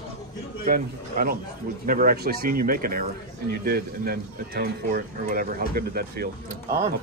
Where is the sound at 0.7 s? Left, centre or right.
Right.